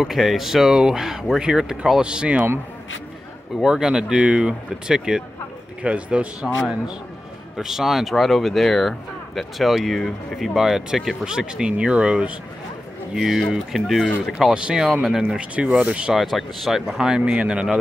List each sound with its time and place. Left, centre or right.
0.0 s speech: centre
3.6 s speech: centre
5.8 s speech: right
7.5 s speech: centre
13.1 s speech: centre
14.4 s speech: centre
16.1 s speech: centre
17.2 s speech: centre